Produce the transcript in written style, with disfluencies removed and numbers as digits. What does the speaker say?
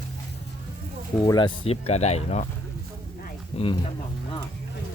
คู่ละ10ก็ได้เนาะ